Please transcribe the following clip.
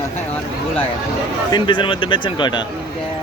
আমার ভুল গেছে। 3 পিসের মধ্যে বেচছেন কয়টা? তিনটে।